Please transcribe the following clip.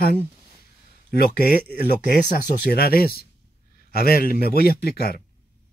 Lo que esa sociedad es. A ver, me voy a explicar.